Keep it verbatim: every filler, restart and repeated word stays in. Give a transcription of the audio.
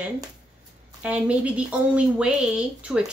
And maybe the only way to